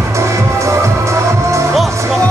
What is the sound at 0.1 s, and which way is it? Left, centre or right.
Music, right.